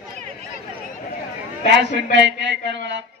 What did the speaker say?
Toss win by K Karuvalam.